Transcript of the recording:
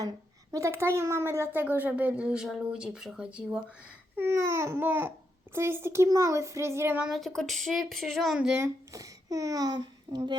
My tak tanio mamy dlatego, żeby dużo ludzi przychodziło. No, bo to jest taki mały fryzjer, mamy tylko trzy przyrządy. No,